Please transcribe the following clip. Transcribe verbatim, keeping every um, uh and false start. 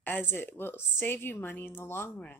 as it will save you money in the long run.